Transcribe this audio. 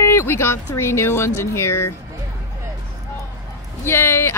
We got 3 new ones in here. Yay!